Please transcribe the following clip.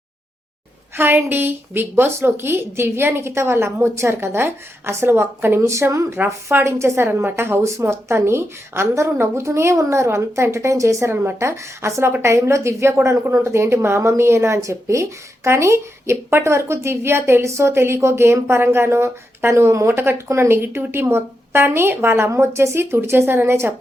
Hi అండి, big బాస్లోకి దివ్య నిఖిత వాళ్ళ అమ్మ వచ్చారు కదా. అసలు ఒక్క నిమిషం రఫ్ ఆడించేశారనమాట హౌస్ మొత్తాన్ని. అందరూ నవ్వుతూనే ఉన్నారు, అంత ఎంటర్టైన్ చేశారనమాట. అసలు ఒక టైంలో దివ్య కూడా అనుకుని ఉంటుంది, ఏంటి మా మమ్మీ ఏనా అని చెప్పి. కానీ ఇప్పటి వరకు దివ్య తెలుసో తెలియకో గేమ్ పరంగానో తను మూట కట్టుకున్న నెగిటివిటీ మొత్తాన్ని వాళ్ళ అమ్మ వచ్చేసి తుడిచేశారనే చెప్పాలి.